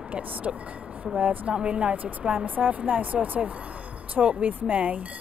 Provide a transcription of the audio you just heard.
Get stuck for words. I don't really know how to explain myself, and they sort of talk with me.